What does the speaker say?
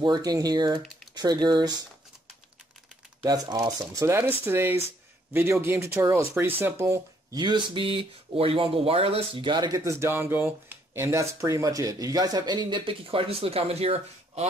Working here, triggers. That's awesome. So that is today's video game tutorial. It's pretty simple. USB, or you want to go wireless, you got to get this dongle, and that's pretty much it. If you guys have any nitpicky questions, leave a comment here.